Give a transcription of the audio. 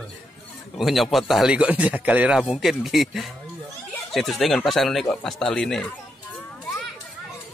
Mau nyopot tali kok jagal ora mungkin iki. Sing disyuting pas anune kok pas taline.